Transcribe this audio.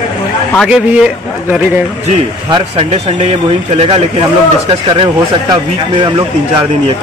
आगे भी ये जारी रहेगा? जी, हर संडे संडे ये मुहिम चलेगा, लेकिन हम लोग डिस्कस कर रहे हैं, हो सकता है वीक में हम लोग 3-4 दिन ये।